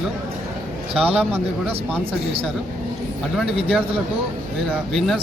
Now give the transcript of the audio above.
చాలామంది కూడా స్పాన్సర్ చేశారు. అటువంటి విద్యార్థులకు విన్నర్స్.